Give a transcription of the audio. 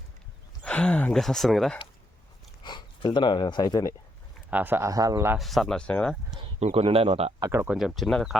గస్ వస్తుంది కదా, వెళ్తున్నా ఫ్రెండ్స్, అయిపోయింది. ఆ సార్ లాస్ట్ సార్ నడిచాం కదా, ఇంకొన్ని ఉన్నాయి అనమాట. అక్కడ కొంచెం చిన్నగా.